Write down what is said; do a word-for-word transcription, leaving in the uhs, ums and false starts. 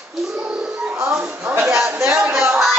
Oh, oh yeah, there we go.